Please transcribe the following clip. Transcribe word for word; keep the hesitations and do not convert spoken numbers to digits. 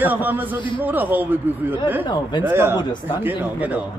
Auf einmal so die Motorhaube berührt, ne? Ja, genau, wenn es Ja, ja. kaputt ist, dann denkt man Genau, genau.